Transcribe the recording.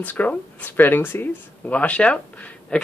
Scroll, Spreading Seas, Washout,